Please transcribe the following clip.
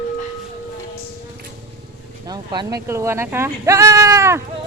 น้องขวัญไม่กลัวนะคะอ้า